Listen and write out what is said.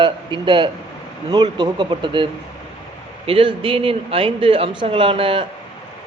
இந்த நூல் தொகுக்கப்பட்டது. இதில் தீனின் 5 அம்சங்களான.